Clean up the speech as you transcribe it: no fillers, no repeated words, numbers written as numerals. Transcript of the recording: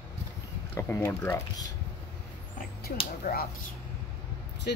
A couple more drops. Like two more drops.